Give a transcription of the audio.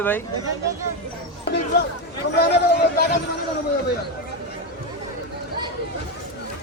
ভাই।